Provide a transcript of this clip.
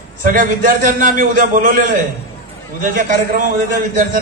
सगळ्या विद्यार्थ्यांना आम्ही उद्या बोलवलेलं आहे. उद्याच्या कार्यक्रमामध्ये त्या विद्यार्थ्यांना.